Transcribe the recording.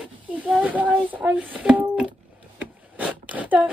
Here you go, guys. I still don't